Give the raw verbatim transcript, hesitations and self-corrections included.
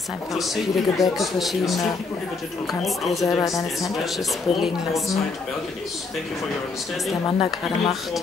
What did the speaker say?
Einfach viele Gebäcke, verschiedene. Du kannst dir selber deine Sandwiches belegen lassen. Was der Mann da gerade macht.